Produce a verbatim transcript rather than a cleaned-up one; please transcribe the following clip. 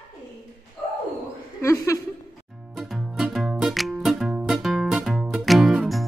Ooh.